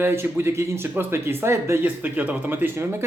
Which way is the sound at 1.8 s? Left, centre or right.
Right.